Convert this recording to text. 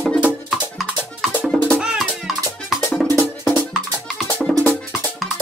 (no speech)